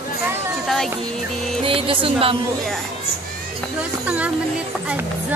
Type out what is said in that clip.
Kita lagi di Dusun Bambu ya. 2,5 menit aja.